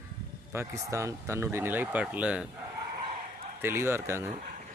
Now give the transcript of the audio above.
பாகிஸ்தான் தன்னுடைய நிலைப்பாட்டில் தெளிவாக இருக்காங்க.